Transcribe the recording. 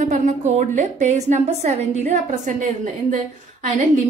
പറഞ്ഞ കോഡിൽ page number 70-ൽ represent ചെയ്തിട്ടുണ്ട്. എന്ത്? അതിനെ.